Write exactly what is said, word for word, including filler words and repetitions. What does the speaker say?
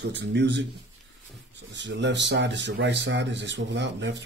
Go to the music. So this is your left side, this is your right side as they swivel out, left,